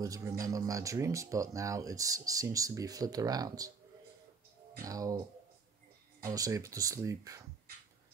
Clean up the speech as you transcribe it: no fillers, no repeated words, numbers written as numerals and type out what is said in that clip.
Would remember my dreams, but now it seems to be flipped around. Now I was able to sleep.